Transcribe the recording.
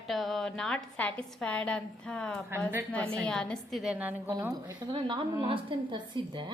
Not satisfied ಅಂತ personally ಅನಿಸ್ತಿದೆ ನನಗೂ. ಯಾಕಂದ್ರೆ ನಾನು ಲಾಸ್ಟ್ ಟೈಮ್ ತರಿಸಿದ್ದೆ.